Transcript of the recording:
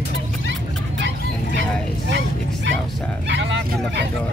Yan guys, 6,000. Si Labrador.